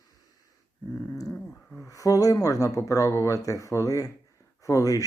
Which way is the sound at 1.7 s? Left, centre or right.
Left.